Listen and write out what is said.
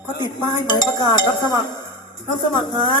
เขาติดป้ายหมายประกาศรับสมัครงาน